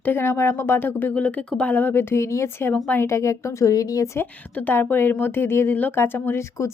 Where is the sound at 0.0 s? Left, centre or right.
Left.